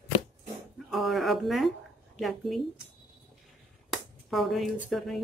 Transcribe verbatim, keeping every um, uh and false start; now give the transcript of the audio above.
और अब मैं लैक्मे पाउडर यूज़ कर रही हूँ।